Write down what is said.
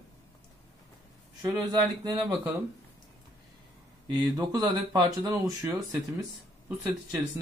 Şöyle özelliklerine bakalım. 9 adet parçadan oluşuyor setimiz. Bu set içerisinde